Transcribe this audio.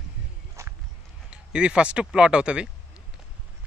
ఇది first plot అవుతుంది.